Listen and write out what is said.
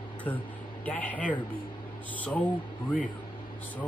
Cause that hair be so real. So